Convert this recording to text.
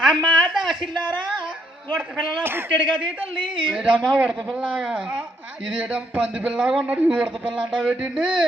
అమ్మా దాసిల్లారా, ఉడత పిల్లలా పుట్టాడు కదా తల్లి. ఏటమ్మా ఉడత పిల్లలాగా? ఇది ఏటమ్మా పంది పిల్లలాగా ఉన్నాడు, ఈ ఉడత పిల్ల అంటావేటండి?